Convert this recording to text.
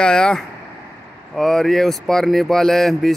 आया और ये उस पार नेपाल है, बीच।